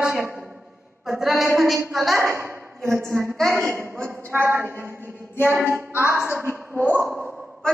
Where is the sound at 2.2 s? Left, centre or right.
Right.